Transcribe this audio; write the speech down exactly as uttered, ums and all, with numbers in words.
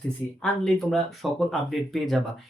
আনলেই তোমরা সকল আপডেট পেয়ে যাবা।